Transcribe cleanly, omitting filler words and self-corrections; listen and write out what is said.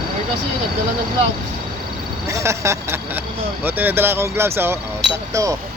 Eh kasi nagdala ng gloves. Buti may dala akong gloves, oh. Oh, sakto.